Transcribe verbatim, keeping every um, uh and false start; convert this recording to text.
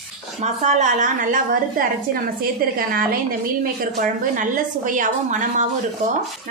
மசாலாலாம் நல்லா வறுத்து அரைச்சி நம்ம சேர்த்துருக்கனால இந்த மீல் மேக்கர் குழம்பு நல்ல சுவையாகவும் மணமாகவும் இருக்கும்.